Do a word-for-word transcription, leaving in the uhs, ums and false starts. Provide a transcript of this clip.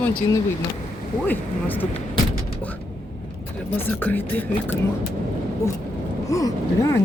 Зонті не видно. Ой, у нас тут. О, треба закрити вікно. О, о, глянь.